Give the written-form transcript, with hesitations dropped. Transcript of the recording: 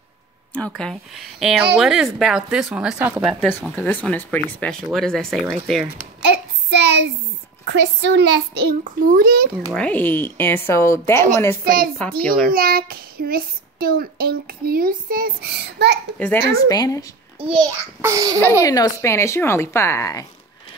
Okay. And what is about this one? Let's talk about this one because this one is pretty special. What does that say right there? It says Crystal Nest included. Right. And so that one is pretty popular. Dina Crystal Inclusive. But is that in Spanish? Yeah. How do you know Spanish? You're only 5.